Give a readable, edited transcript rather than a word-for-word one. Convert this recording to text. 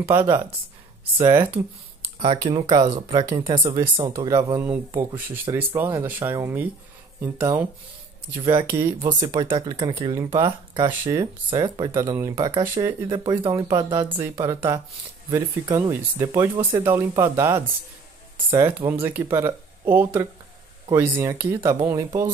Limpar dados, certo? Aqui no caso, para quem tem essa versão, estou gravando no Poco X3 Pro, né, da Xiaomi. Então, de ver aqui, você pode estar clicando aqui em limpar cache, certo? Pode estar dando limpar cache e depois dar um limpar dados aí para estar verificando isso. Depois de você dar o limpar dados, certo? Vamos aqui para outra coisinha aqui, tá bom? Limpou.